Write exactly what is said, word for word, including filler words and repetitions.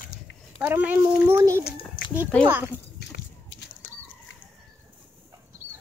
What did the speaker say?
Para may mumuni dito ah. Tayo ka.